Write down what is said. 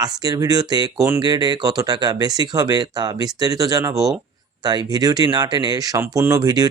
আজকের ভিডিওতে কোন গ্রেডে কত টাকা বেসিক হবে তা বিস্তারিত জানাবো, তাই ভিডিওটি না টেনে সম্পূর্ণ ভিডিও।